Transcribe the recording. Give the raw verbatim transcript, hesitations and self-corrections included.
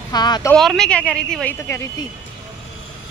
हाँ तो और मैं क्या कह रही थी, वही तो कह रही थी।